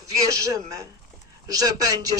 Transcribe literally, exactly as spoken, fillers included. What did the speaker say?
Wierzymy, że będzie.